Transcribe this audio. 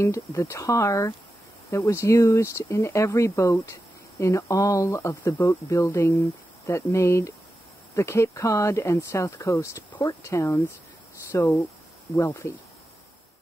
The tar that was used in every boat in all of the boat building that made the Cape Cod and South Coast port towns so wealthy.